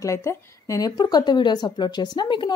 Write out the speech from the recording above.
నేను ఎప్పుడు కొత్త వీడియోస్ అప్లోడ్ చేసినా మీకు.